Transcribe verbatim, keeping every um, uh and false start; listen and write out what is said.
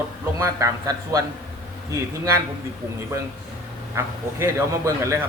ลงมาตามสัดส่วนที่ทีมงานผมสิปรุงให้เบิ่ง อ่ะโอเค เดี๋ยวมาเบิ่งกันเลยครับ